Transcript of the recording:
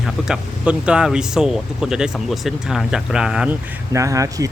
เพื่อกับต้นกล้ารีสอร์ททุกคนจะได้สำรวจเส้นทางจากร้านนะฮะคี